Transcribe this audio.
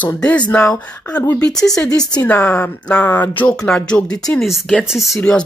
Some days now, and we be think say this thing na joke, na joke. The thing is getting serious.